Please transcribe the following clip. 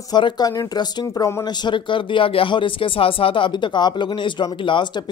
फर्क का interesting promo नशर कर दिया गया है। और इसके साथ साथ अभी तक आप लोगों ने इस ड्रामे की लास्ट।